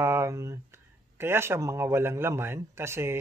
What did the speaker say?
Kaya siya mga walang laman kasi.